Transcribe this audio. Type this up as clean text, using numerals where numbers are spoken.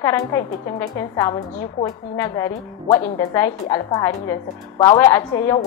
Karan kanki kin ga kin samu jikoki na gari waɗanda zaki alfahari da su, ba wai a ce yau.